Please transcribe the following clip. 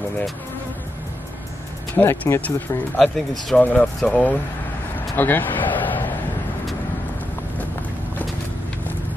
In there. Connecting it to the frame. I think it's strong enough to hold. Okay.